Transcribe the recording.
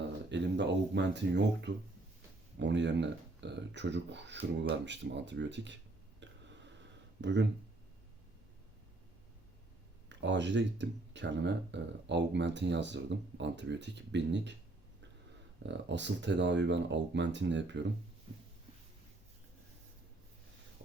Elimde Augmentin yoktu. Onun yerine çocuk şurubu vermiştim, antibiyotik. Bugün acile gittim. Kendime Augmentin yazdırdım. Antibiyotik, binlik. Asıl tedavi ben Augmentin'le yapıyorum.